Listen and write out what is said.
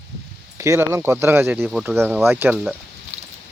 கீழெல்லாம் கொத்தரங்காய் செடியை போட்டிருக்காங்க வாய்க்காலில்.